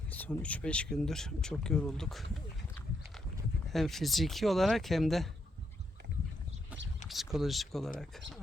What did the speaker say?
Son 3-5 gündür çok yorulduk. Hem fiziki olarak hem de psikolojik olarak.